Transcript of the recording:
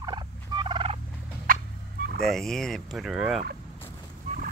That hen had put her up.